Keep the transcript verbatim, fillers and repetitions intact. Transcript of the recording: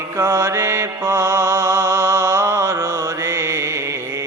করে পর রে।